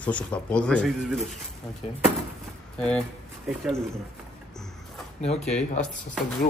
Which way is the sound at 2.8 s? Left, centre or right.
Centre.